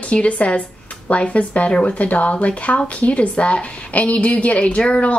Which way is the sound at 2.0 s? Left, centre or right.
Left.